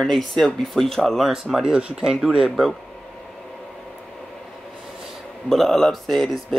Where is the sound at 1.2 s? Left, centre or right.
Centre.